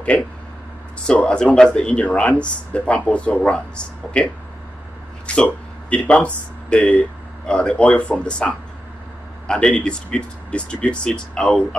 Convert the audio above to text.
Okay, so as long as the engine runs, the pump also runs. Okay, so it pumps the oil from the sump, and then it distributes it out.